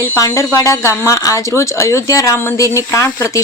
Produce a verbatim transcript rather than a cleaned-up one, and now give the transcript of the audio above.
પાંડરવાડા ગામમાં આજરોજ અયોધ્યા રામ મંદિરની પ્રાણ પ્રતિષ્ઠા.